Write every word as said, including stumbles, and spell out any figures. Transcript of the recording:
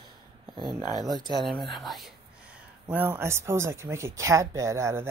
And I looked at him and I'm like, well, I suppose I can make a cat bed out of that.